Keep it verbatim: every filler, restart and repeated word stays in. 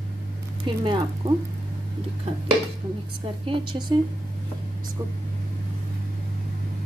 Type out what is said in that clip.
फिर मैं आपको दिखाती हूँ। इसको मिक्स करके अच्छे से इसको।